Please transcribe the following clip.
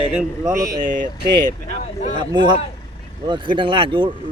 รอรถเต้ ครับหมูครับ รถขึ้นทางลาดอยู่